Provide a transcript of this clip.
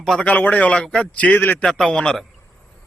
పథకాలు కూడా ఇవ్వలేక చేతులు ఎత్తేస్తా ఉన్నారు.